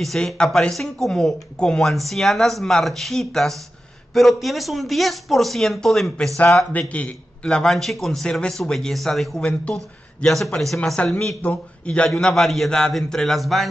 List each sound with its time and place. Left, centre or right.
0.0 s a man's voice: centre
7.4 s speech: centre
9.4 s a man's voice: centre
10.2 s speech: centre
11.4 s a man's voice: centre
12.1 s speech: centre